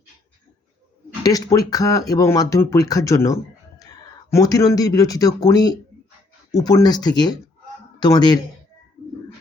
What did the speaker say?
Test পরীক্ষা এবং মাধ্যমিক পরীক্ষার জন্য মতি নন্দীর বিরচিত কোনি উপন্যাস থেকে তোমাদের।